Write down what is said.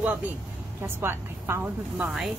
Well-being. Guess what? I found my